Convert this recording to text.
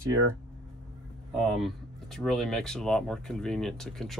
Here. It really makes it a lot more convenient to control.